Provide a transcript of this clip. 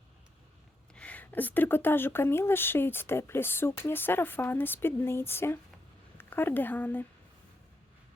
З трикотажу Каміла шиють теплі сукні, сарафани, спідниці, кардигани.